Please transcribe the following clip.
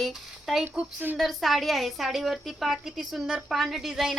ताई, खूप सुंदर साडी आहे. साडीवरती पहा किती सुंदर पान डिझाईन.